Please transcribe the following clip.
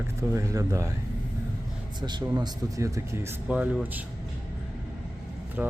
Так то виглядає. Це що у нас тут є такий спалювач.